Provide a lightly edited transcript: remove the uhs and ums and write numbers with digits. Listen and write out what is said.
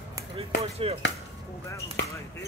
3-4-2. Pull that one right here.